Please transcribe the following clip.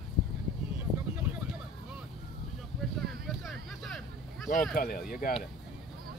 Go, Khalil, you got it.